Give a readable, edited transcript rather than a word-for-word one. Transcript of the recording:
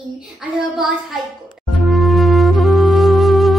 In Allahabad High Court.